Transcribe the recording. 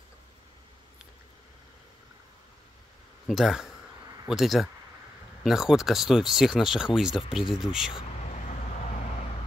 Да, вот эта находка стоит всех наших выездов предыдущих.